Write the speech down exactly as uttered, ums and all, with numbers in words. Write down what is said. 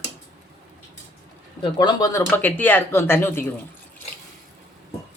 இப்போ குழம்பு வந்து ரொம்ப கெட்டியாக இருக்கும், தண்ணி ஊற்றிக்கிடுவோம்.